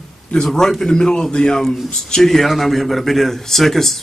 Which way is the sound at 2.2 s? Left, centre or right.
Centre.